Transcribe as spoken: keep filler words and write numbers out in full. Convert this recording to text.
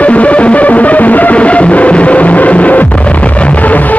(no speech)